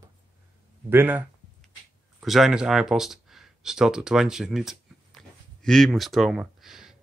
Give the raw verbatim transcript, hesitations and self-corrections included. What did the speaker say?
Binnen, kozijn is aangepast, zodat het wandje niet hier moest komen.